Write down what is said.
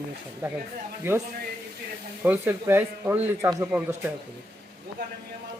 দেখেন viewers, wholesale price only 450 টাকা করে।